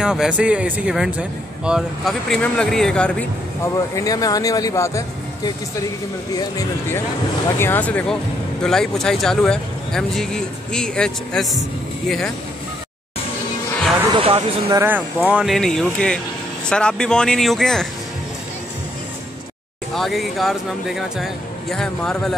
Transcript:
यहाँ वैसे ही एसी के इवेंट्स हैं और काफ़ी प्रीमियम लग रही है ये कार भी। अब इंडिया में आने वाली बात है कि किस तरीके की मिलती है, नहीं मिलती है। बाकी यहाँ से देखो धुलाई पुछाई चालू है। MG की EHS ये है। बाकी तो काफ़ी सुंदर है। Born in UK। Sir आप भी born in UK हैं? आगे की कार्स में हम देखना चाहें, यह है मार्वल।